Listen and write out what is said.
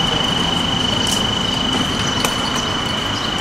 (no speech)